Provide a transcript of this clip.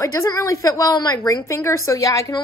It doesn't really fit well on my ring finger, so yeah, I can only